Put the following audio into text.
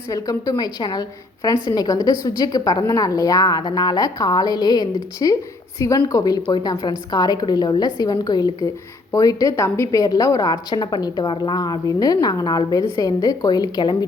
Welcome to my channel friends. இன்றைக்கி வந்துட்டு சுஜிக்கு பிறந்த நாள் இல்லையா, அதனால் காலையிலே எழுந்திரிச்சு சிவன் கோவில் போயிட்டேன் ஃப்ரெண்ட்ஸ். காரைக்குடியில் உள்ள சிவன் கோயிலுக்கு போயிட்டு தம்பி பேரில் ஒரு அர்ச்சனை பண்ணிட்டு வரலாம் அப்படின்னு நாங்கள் 4 பேர் சேர்ந்து கோயிலுக்கு கிளம்பி.